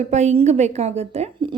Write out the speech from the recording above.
ಸ್ವಲ್ಪ ಇಂಗು ಬೇಕಾಗುತ್ತೆ.